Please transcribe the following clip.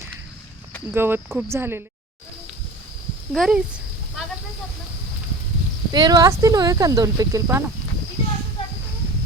गवत खूप झालेले. घरीच पेरू असतील हो एखाद दोन पिकेल पाना.